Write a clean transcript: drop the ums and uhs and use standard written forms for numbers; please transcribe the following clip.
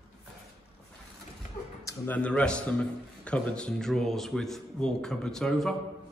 And then the rest of them are cupboards and drawers with wall cupboards over.